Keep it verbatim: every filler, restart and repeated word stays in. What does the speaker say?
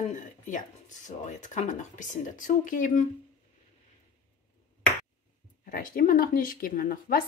Ja, so, jetzt kann man noch ein bisschen dazugeben. Reicht immer noch nicht, geben wir noch Wasser.